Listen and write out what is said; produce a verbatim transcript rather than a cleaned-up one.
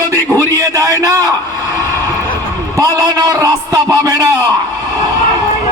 যদি ঘুরিয়ে দেয় না, পালানোর রাস্তা পাবে না।